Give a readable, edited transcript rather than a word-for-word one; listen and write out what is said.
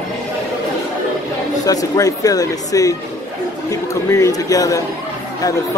Such a great feeling to see people communing together, having fun.